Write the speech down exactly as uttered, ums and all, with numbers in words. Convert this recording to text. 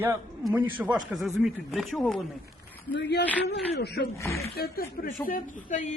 Я, мені ще важко зрозуміти, для чого вони. Ну, я же говорю, что это прицеп стоит.